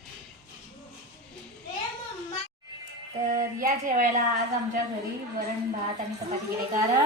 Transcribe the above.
तर या जेवायला आज आमच्या घरी वरण भात आणि चपाती केले, कारण.